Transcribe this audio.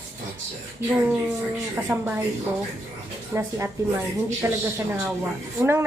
Yung kasambahay ko na si Ate May, hindi talaga siya nahawa. Unang